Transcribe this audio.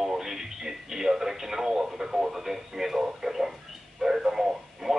Лирики и от рок-н-ролла до какого-то дэнс-металла, скажем. Поэтому.